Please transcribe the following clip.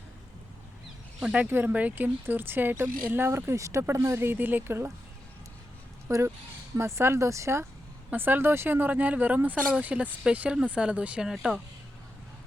ഉണ്ടാക്കി വരുമ്പോഴേക്കും തീർച്ചയായിട്ടും എല്ലാവർക്കും ഇഷ്ടപ്പെടുന്ന ഒരു രീതിയിലേക്കുള്ള ഒരു മസാല ദോശ. മസാല ദോശ എന്ന് പറഞ്ഞാൽ വെറും മസാല ദോശയല്ല, സ്പെഷ്യൽ മസാല ദോശയാണ് കേട്ടോ.